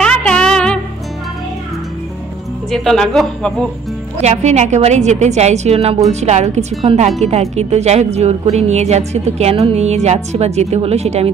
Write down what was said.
Tata. যেত না গো বাবু। জাফরিন একেবারেই যেতে চাইছিল না, বলছিল আরও কিছুক্ষণ থাকি থাকি। তো যাই হোক জোর করে নিয়ে যাচ্ছে। তো কেন নিয়ে যাচ্ছে বা যেতে হলো সেটা আমি